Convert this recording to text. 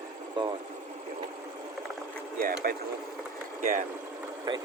ก็เดี๋ยว แย่ไปทั้ง แย่ ไป